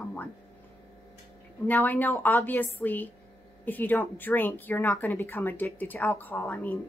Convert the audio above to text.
One. Now, I know obviously if you don't drink, you're not going to become addicted to alcohol. I mean,